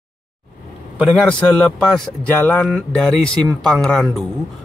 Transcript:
Pendengar, selepas jalan dari Simpang Randu,